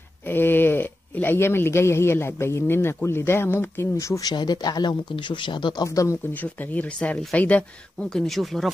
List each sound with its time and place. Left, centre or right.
0.3 s speech: left
4.1 s speech: left
5.7 s speech: left
6.4 s speech: left
8.1 s speech: centre